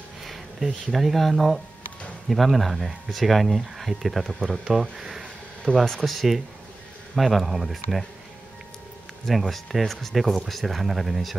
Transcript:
で、左側の2番目の歯ね、内側に入っていたところと、あとは少し前歯の方もですね、前後して少しデコボコしている歯並びの印象。